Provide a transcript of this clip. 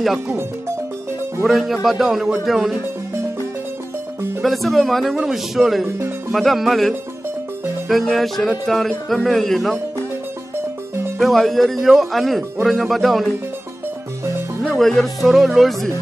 Yakubu, woro ɲyɛ badaw ni wo denw ni. Bele sebe ma ni ŋunuŋu shole Madame Male, pe ɲyɛ shɛnɛ taanri, pe mɛ ye na. Pe wa yeri yo Ani, woro ɲyɛ badaw ni. Ni we yeri Soro Lozi.